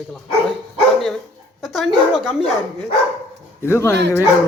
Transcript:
வைக்கலாம். தண்ணி இவ்வளோ கம்மியாக இருக்குது. இதுதான் எங்கள் வீட்டு.